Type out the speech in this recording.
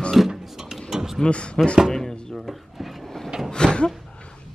Miscellaneous drawer.